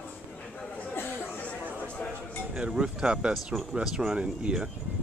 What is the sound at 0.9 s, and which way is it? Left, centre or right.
Chatter, left.